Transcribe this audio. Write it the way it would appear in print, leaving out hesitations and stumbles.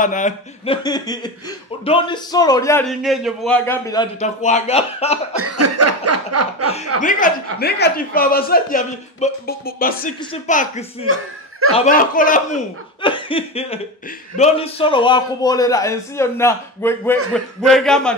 Don Solo oli alinga enjovu wagambira nti takwagala. Naye kati ffe abasajja ba six packs abakolamu, Don Solo wakuboolera ensi yonna gwegamba.